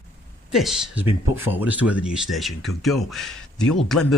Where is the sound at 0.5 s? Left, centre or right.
Centre.